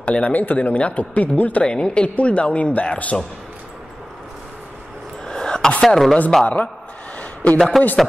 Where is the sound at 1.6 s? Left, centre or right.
Left.